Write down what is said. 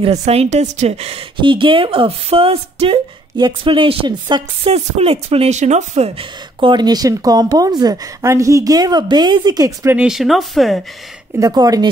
Scientist, he gave a first explanation, successful explanation of coordination compounds, and he gave a basic explanation of இந்த coordination.